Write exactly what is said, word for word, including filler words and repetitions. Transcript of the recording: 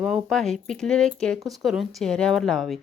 उपाय आहे पिकलेले केळ कुस्करून चेहऱ्यावर लावावे.